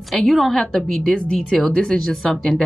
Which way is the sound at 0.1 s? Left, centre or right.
Centre.